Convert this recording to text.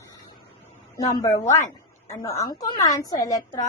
Number 1. Ano ang command sa letra?